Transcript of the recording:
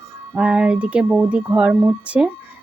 আর এদিকে বৌদি ঘর মুছছে।